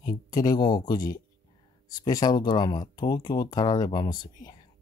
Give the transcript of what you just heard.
日テレ午後9時、スペシャルドラマ東京タラレバ結び。